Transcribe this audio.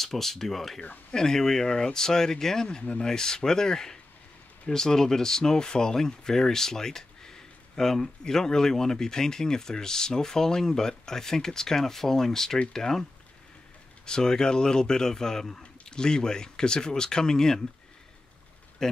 Supposed to do out here. And here we are outside again in the nice weather. Here's a little bit of snow falling, very slight. You don't really want to be painting if there's snow falling, but I think it's kind of falling straight down. So I got a little bit of leeway, because if it was coming in